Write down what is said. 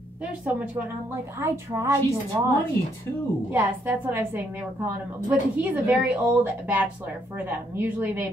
There's so much going on. Like, I tried She's to watch. 22. Yes, that's what I was saying. They were calling him. But he's a very old bachelor for them. Usually they